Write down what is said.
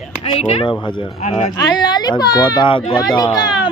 ছোলা ভাজা আর গদা গদা।